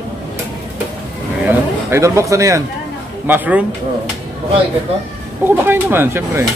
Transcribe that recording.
Ayan. Idol Box, ano yan? Mushroom? Oo. Kumakain ka to? Oo, kumakain naman, syempre.